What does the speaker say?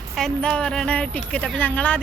എന്താ പറയണ ടിക്കറ്റ്. അപ്പം ഞങ്ങളാദ്യം.